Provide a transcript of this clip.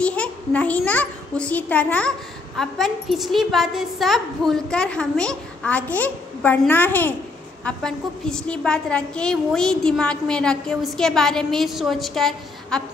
है नहीं ना। उसी तरह अपन पिछली बातें सब भूलकर हमें आगे बढ़ना है। अपन को पिछली बात रख के वही दिमाग में रख के उसके बारे में सोचकर।